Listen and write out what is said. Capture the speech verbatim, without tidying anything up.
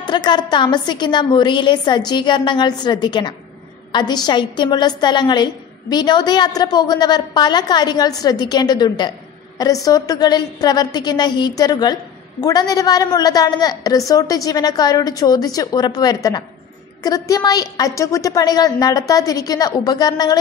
യാത്രക്കാർ താമസിക്കുന്ന മുറിയിലെ സജ്ജീകരണങ്ങൾ ശ്രദ്ധിക്കണം. അതിശൈത്യമുള്ള സ്ഥലങ്ങളിൽ വിനോദയാത്ര പോകുന്നവർ പല കാര്യങ്ങൾ ശ്രദ്ധിക്കേണ്ടതുണ്ട്. റിസോർട്ടുകളിൽ പ്രവർത്തിക്കുന്ന ഹീറ്ററുകൾ ഗുണനിലവാരമുള്ളതാണെന്ന് റിസോർട്ട് ജീവനക്കാരോട് ചോദിച്ച് ഉറപ്പുവരുത്തണം. കൃത്യമായി അറ്റകുറ്റപ്പണികൾ നടത്താതിരിക്കുന്ന ഉപകരണങ്ങളിൽ.